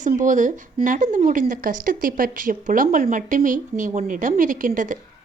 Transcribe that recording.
பேசும்போது நடந்து முடிந்த கஷ்டத்தை பற்றிய புலம்பல் மட்டுமே நீ உன்னிடம் இருக்கின்றது.